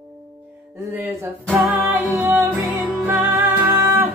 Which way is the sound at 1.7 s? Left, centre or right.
Right.